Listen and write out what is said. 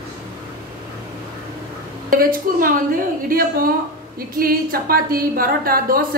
Veg kurma வந்து இடியப்பம், இட்லி, சப்பாத்தி, பரோட்டா, தோசை.